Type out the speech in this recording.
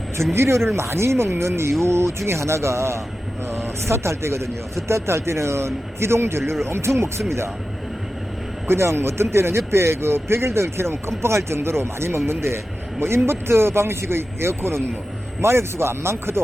전기료를 많이 먹는 이유 중에 하나가 스타트 할 때거든요. 스타트 할 때는 기동 전류를 엄청 먹습니다. 그냥 어떤 때는 옆에 그 백열등을 켜놓으면 깜빡할 정도로 많이 먹는데, 뭐 인버터 방식의 에어컨은 뭐 마력수가 암만 커도.